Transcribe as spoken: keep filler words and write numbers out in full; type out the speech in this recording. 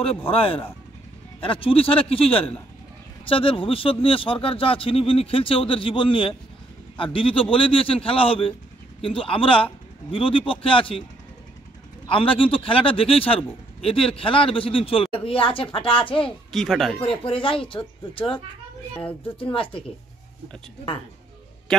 করে ভরা এরা, এরা চুরি ছাড়া কিছুই জানে না। বাচ্চাদের ভবিষ্যৎ নিয়ে সরকার যা ছিনিবিনি খেলছে ওদের জীবন নিয়ে, আর দিদি তো বলে দিয়েছেন খেলা হবে, কিন্তু আমরা বিরোধী পক্ষে আছি, আমরা কিন্তু খেলাটা দেখেই ছাড়বো। এদের খেলা আর বেশি দিন চলবে। ইয়ে আছে, ফাটা আছে। কি ফাটা? উপরে পড়ে যায় চোর দু তিন মাস থেকে। আচ্ছা। হ্যাঁ। কেন?